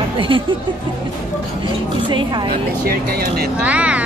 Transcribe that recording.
You say hi. Ate, share kayo nito. Wow.